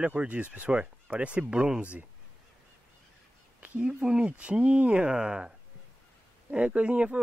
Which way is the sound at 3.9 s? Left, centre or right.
Centre.